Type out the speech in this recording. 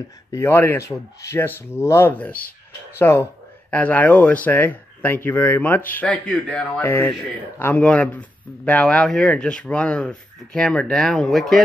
The audience will just love this. So, as I always say, thank you very much. Thank you, Dano. I appreciate it. I'm going to bow out here and just run the camera down wicked.